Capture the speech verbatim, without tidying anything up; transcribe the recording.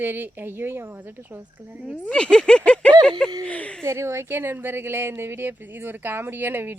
சரி, ஐயோ என் உதட்டு ரோஸ் கலர். சரி, ஓகே நண்பர்களே, இந்த வீடியோ இது ஒரு காமெடியான வீடியோ.